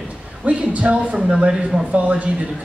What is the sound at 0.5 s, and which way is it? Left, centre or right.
Speech, right.